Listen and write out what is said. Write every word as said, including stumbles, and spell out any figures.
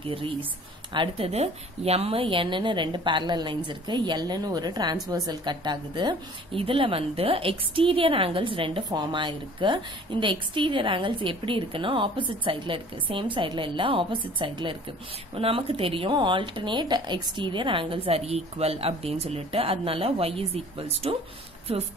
Degrees. அடுத்தது M என்னன்னு ரெண்டு பேரலல் லைன்ஸ் இருக்கு, எல்லுன்னு ஒரு டிரான்ஸ்வர்சல் கட் ஆகுது. இதுல வந்து எக்ஸ்டீரியர் ஆங்கிள்ஸ் ரெண்டு ஃபார்ம் ஆயிருக்கு. இந்த எக்ஸ்டீரியர் ஆங்கிள்ஸ் எப்படி இருக்குன்னா ஆப்போசிட் சைட்ல இருக்கு, சேம் சைட்ல இல்ல, ஆப்போசிட் சைட்ல இருக்கு. நமக்கு தெரியும் alternate exterior angles are equal அப்படின்னு சொல்லிட்டு. அதனால y is equals to.